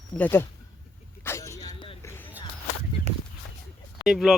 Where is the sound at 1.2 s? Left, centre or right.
Centre.